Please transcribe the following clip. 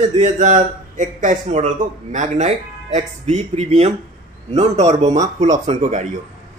2021 मोडलको म्याग्नाइट XV premium non टर्बोमा full अप्सनको गाडी हो।